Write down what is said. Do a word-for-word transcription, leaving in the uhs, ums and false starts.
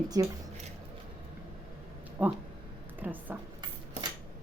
О, краса.